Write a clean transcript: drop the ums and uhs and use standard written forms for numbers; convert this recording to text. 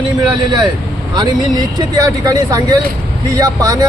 मिळालेले आहे. आणि मी निश्चित या ठिकाणी सांगेल की या पाण्या.